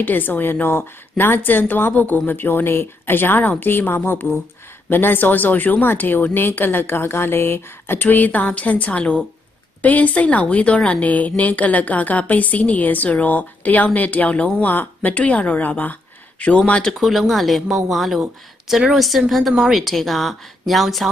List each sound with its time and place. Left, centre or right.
0.0 s speech: left
17.0 s speech: centre